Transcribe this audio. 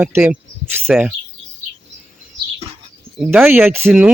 Все. Да, я ціную.